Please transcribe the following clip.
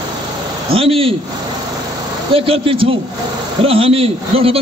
हामी एकत्रित छौँ र हामी गठबन्धन।